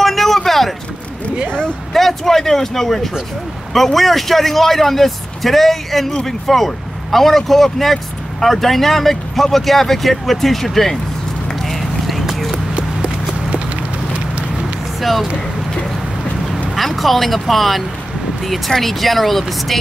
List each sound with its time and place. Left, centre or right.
0.0 s vehicle: centre
2.0 s speech: centre
11.6 s a sound: centre
12.7 s run: right
15.0 s speech: centre
16.7 s speech: centre